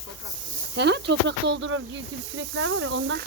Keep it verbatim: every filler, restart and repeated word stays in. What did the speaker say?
He, toprak doldurur gibi, gibi kürekler var ya ondan.